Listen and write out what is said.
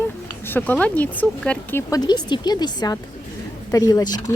Шоколадні цукерки по 250. Тарілочки.